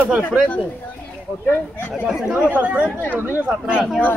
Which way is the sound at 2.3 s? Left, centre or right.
Centre.